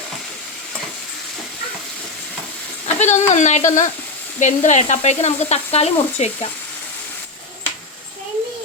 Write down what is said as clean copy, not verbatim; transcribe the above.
അപ്പോൾ ഇതൊന്ന് നന്നായിട്ടൊന്ന് വെന്ത് വരട്ടെ. അപ്പോഴേക്കും നമുക്ക് തക്കാളി മുറിച്ച് വെക്കാം.